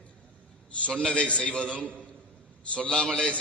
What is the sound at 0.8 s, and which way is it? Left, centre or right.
A man's voice, left.